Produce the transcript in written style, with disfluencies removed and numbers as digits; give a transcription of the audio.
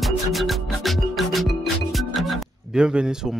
Bienvenue sur.